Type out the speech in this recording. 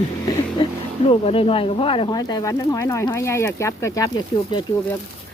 ลูกก็ได้หน่อยก็พอได้หอยไต้หวันทั้งหอยน้อยหอยใหญ่อยากจับก็จับอยากจูบอยากจูบอยาก